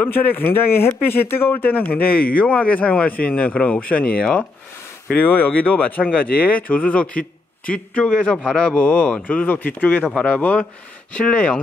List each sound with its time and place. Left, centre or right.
0.0 s speech: left
1.6 s speech: left
5.1 s speech: left; by 8.7 s centre
8.7 s speech: left